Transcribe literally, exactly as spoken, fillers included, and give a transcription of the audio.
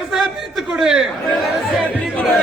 பிரித்துக் கொடு.